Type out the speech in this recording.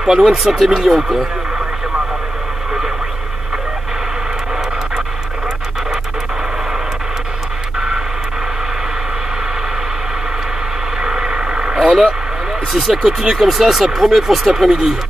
Pas loin de Saint-Émilion, quoi. Alors là, si ça continue comme ça, ça promet pour cet après-midi.